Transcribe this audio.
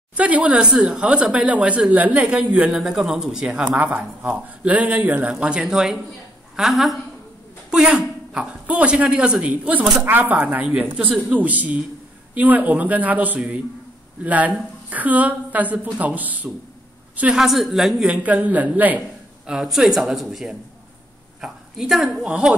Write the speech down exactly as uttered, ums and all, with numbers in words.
这题问的是何者被认为是人类跟猿人的共同祖先？很麻烦哦，人类跟猿人往前推，啊哈，不一样。好，不过我先看第二十题，为什么是阿法南猿？就是露西，因为我们跟它都属于人科，但是不同属，所以它是人猿跟人类呃最早的祖先。好，一旦往后。